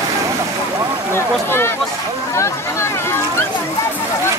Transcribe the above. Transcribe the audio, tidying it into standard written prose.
Lupos to, lupos.